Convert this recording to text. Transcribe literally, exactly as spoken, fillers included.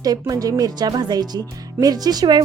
Step म्हणजे मिरच्या भाजायची. मिरचीशिवाय.